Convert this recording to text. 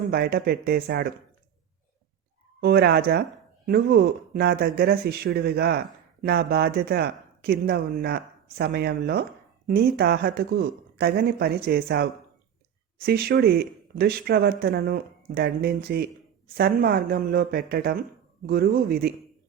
బయట పెట్టేశాడు. ఓ రాజా, నువ్వు నా దగ్గర శిష్యుడివిగా నా బాధ్యత కింద ఉన్న సమయంలో నీ తాహతకు తగని పని చేశావు. శిష్యుడి దుష్ప్రవర్తనను దండించి సన్మార్గంలో పెట్టడం గురువు విధి.